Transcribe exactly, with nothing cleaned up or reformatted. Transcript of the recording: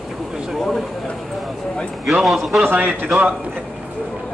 Gyomo sukura sane chidawa.